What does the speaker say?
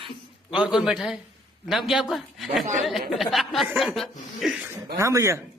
और कौन बैठा है? नाम क्या आपका? हाँ भैया।